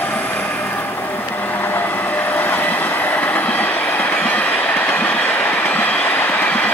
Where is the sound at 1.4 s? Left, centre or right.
Left.